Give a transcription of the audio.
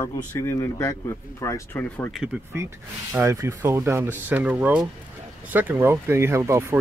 Cargo seating in the back with price 24 cubic feet. If you fold down the center row, second row, then you have about 4.